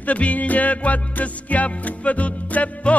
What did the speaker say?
Te piglia quattro schiaffi tutte.